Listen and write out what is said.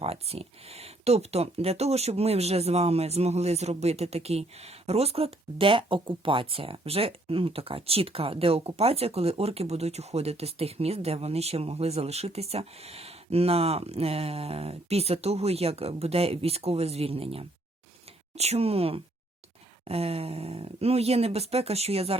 Тобто, для того, щоб ми вже з вами змогли зробити такий розклад, деокупація. Вже, ну, така чітка деокупація, коли орки будуть уходити з тих міст, де вони ще могли залишитися після того, як буде військове звільнення. Чому? Ну, є небезпека, що я зараз.